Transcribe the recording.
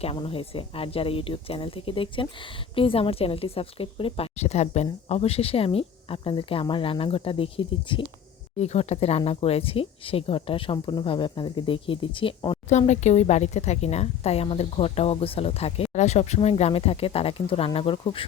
কেমন হয়েছে। আর যারা ইউটিউব চ্যানেল থেকে দেখছেন, প্লিজ আমার চ্যানেলটি সাবস্ক্রাইব করে পাশে থাকবেন। অবশেষে আমি আপনাদেরকে আমার রান্নাঘরটা দেখিয়ে দিচ্ছি। এই ঘরটাতে রান্না করেছি সেই ঘরটা সম্পূর্ণভাবে আপনাদেরকে দেখিয়ে দিচ্ছি। তো আমরা কেউই বাড়িতে থাকি না, তাই আমাদের ঘরটাও অগোছালো থাকে। যারা সবসময় গ্রামে থাকে তারা কিন্তু রান্নাঘর খুব